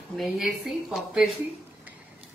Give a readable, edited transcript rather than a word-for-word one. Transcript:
నెయ్యి వేసి పప్పు వేసి.